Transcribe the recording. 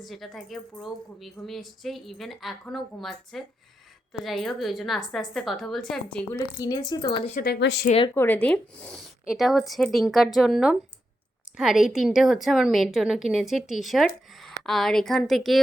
যেটা থাকে, পুরো ঘুমিয়ে ঘুমিয়ে এসছে, ইভেন এখনও ঘুমাচ্ছে। তো যাই হোক, ওই জন্য আস্তে আস্তে কথা বলছি। আর যেগুলো কিনেছি তোমাদের সাথে একবার শেয়ার করে দিই। এটা হচ্ছে ডিঙ্কার জন্য, আর এই তিনটে হচ্ছে আমার মেয়ের জন্য কিনেছি টি শার্ট। আর এখান থেকে।